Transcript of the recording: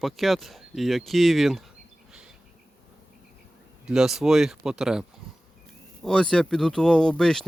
Пакет і який він для своїх потреб. Ось я підготував обичний.